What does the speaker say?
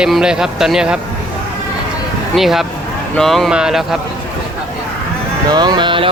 ต็มเลยครับตอนนี้ครับ นี่ครับน้องมาแล้วครับ น้องมาแล้ว